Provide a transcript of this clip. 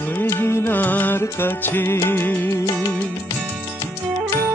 মেহিনার কাছে।